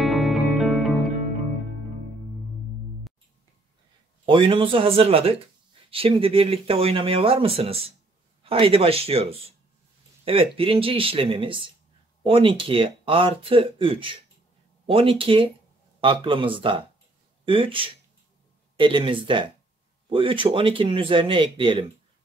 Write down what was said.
Oyunumuzu hazırladık. Şimdi birlikte oynamaya var mısınız? Haydi başlıyoruz. Evet, birinci işlemimiz 12 artı 3. 12 aklımızda, 3 elimizde. Bu 3'ü 12'nin üzerine ekleyelim.